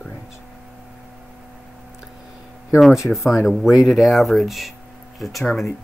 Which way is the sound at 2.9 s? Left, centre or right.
Centre.